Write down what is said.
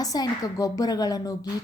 ರಾಸಾಯನಿಕ ಗೊಬ್ಬರಗಳನ್ನು.